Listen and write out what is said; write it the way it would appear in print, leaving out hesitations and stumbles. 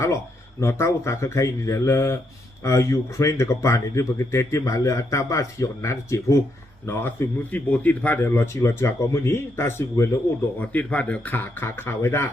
လီၤ. တၢ်အိၣ်သးခဲခါအံၤန့ၣ်ဒီးလၢ Ukraine တကပၤန့ၣ်ဒုး ပကတဲတ့ၢ်မးလၢအတၢ်ဘၣ်ထံးအီၤနးတစဲးဖိ အသုးမုၢ်သံၣ်ဘိသ့ၣ်တဖၣ်ဒီး လီၤဆံးလီၤစှၤကိးမုၢ်နံၤ တၢ်စုကဝဲၤလၢအိၣ်ဒီးအီၤသ့ၣ်တဖၣ်ဒီး ခးခးခးဝဲဒၣ်.